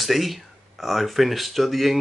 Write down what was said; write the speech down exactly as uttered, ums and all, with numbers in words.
I finished studying.